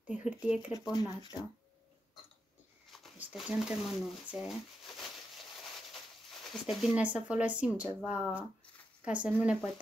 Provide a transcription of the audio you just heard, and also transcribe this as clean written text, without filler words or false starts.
De hârtie creponată. Ștergem pe mânuțe. Este bine să folosim ceva ca să nu ne.